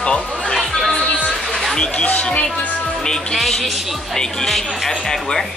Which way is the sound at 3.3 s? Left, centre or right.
Centre.